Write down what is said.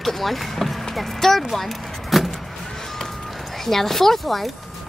Second one, the third one, now the fourth one.